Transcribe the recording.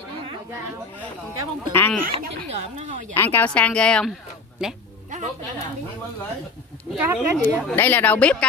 Ăn cao sang ghê không? Nè. Đây là đầu bếp.